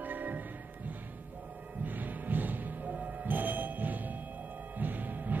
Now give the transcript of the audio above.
(no speech)